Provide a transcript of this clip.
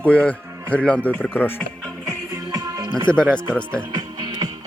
Яку я гірляндою прикрашу. А це березка росте.